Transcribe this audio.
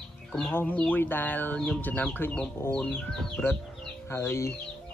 កំហុសមួយដែលខ្ញុំចំណាំឃើញបងប្អូនប្រព្រឹត្តហើយ។